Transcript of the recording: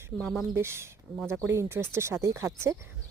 মামাম বেশ মজা করে ইন্টারেস্টের সাথেই খাচ্ছে।